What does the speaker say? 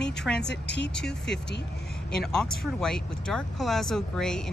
Transit T250 in Oxford white with dark Palazzo gray.